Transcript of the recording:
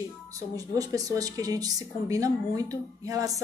Somos duas pessoas que a gente se combina muito em relação.